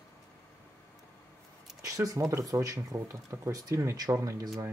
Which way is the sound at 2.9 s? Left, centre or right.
Right.